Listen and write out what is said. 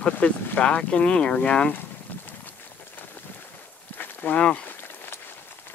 Put this back in here again. Wow.